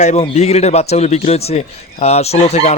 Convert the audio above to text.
এবং বি গ্রেডের বাচ্চাগুলি বিক্রি হচ্ছে 16 থেকে।